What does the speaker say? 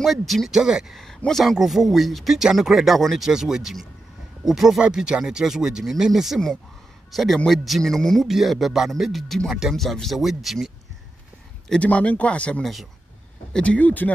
Mo agyimi kyerɛ sɛ mo saa nkurɔfoɔ wei picture no koraa ɛda hɔ no kyerɛ sɛ wagyimi. Wo profile picture no kyerɛ sɛ wagyimi. Me se mo sɛdeɛ mo agyimi no, mo mu biara ɛbɛba no mɛdidi mo atɛm saa fi sɛ wagyimi. Eti ma menkɔ asɛm no so. Eti youth no.